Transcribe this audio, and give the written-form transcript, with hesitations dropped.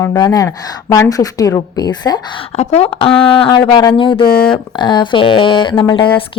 കൊണ്ടുവന്നതാണ്. 150 റുപ്പീസ്. അപ്പോൾ ആൾ പറഞ്ഞു ഇത് നമ്മളുടെ